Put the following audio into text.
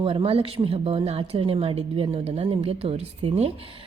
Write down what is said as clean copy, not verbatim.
ವರಮಹಾಲಕ್ಷ್ಮಿ ಹಬ್ಬವನ್ನು ಆಚರಣೆ ಮಾಡಿದ್ವಿ ಅನ್ನೋದನ್ನು ನಿಮಗೆ ತೋರಿಸ್ತೀನಿ.